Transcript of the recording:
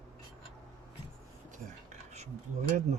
Так, щоб було видно.